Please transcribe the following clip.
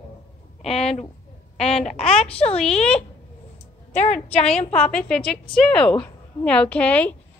And actually, they're a giant Pop It fidget too. Okay?